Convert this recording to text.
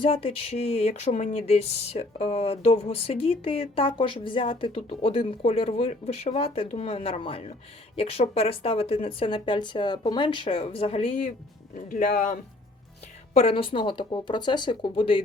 Взяти, чи якщо мені десь довго сидіти, також взяти тут один колір вишивати, думаю, нормально. Якщо переставити це на пяльця поменше, взагалі для переносного такого процесику буде.